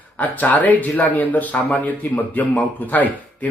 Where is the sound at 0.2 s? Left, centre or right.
Left.